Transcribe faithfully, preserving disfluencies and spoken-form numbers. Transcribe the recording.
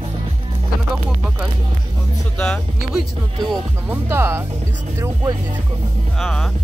Ты на какую показываешь? Вот сюда. Не вытянутые окна, вон та, из треугольничков. А.